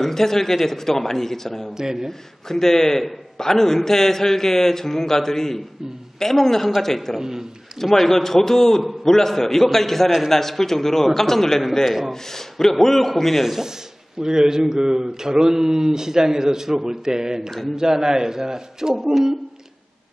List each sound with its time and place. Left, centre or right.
0.0 s speech: centre
1.8 s speech: centre
2.0 s speech: centre
7.2 s speech: centre
7.8 s a man's voice: centre
14.2 s speech: centre